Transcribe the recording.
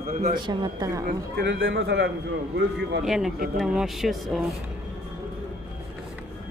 Hindi siya matao. Yan, ang cute ng mga shoes, oh.